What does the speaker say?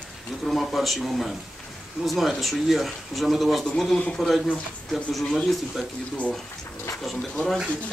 Зокрема, перший момент. Ну, знаєте, що є, вже ми до вас доводили попередньо, як до журналістів, так і до, скажімо, декларантів.